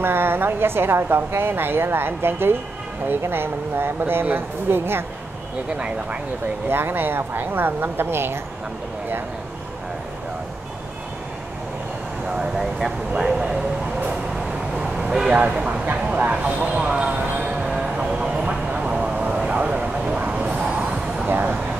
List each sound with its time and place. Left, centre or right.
0.0 s a woman's voice: right
6.7 s a woman's voice: right
12.3 s speech: centre
13.1 s vehicle: centre
18.9 s a sound: centre
21.3 s a sound: right